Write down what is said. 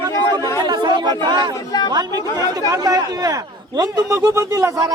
ವಾಲ್ಮೀಕಿ ಜಯಂತಿ ಮಾಡ್ತಾ ಇದ್ದೀವಿ, ಒಂದು ಮಗು ಬಂದಿಲ್ಲ ಸರ್.